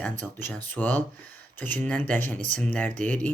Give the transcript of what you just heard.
Ən çox düşən sual kökündən dəyişən isimlərdir.